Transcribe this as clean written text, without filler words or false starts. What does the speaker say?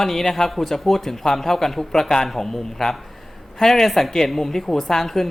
นี้นะครับครูจะพูดถึงความเท่ากันทุกประการของมุมครับ ให้นักเรียนสังเกตมุมที่ครูสร้างขึ้น